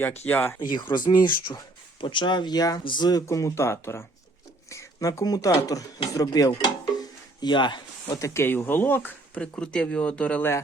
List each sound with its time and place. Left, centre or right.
0.0 s speech: left
0.6 s speech: left
3.2 s speech: left
7.4 s speech: left
8.2 s speech: left
8.4 s speech: left
9.4 s speech: centre